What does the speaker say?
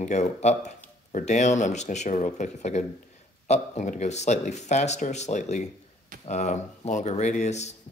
Go up or down. I'm just going to show real quick. If I go up, I'm going to go slightly faster, slightly longer radius.